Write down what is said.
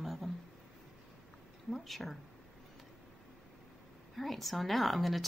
Of them. I'm not sure. All right, so now I'm going to